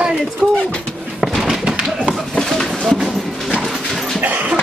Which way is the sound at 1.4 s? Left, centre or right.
Centre.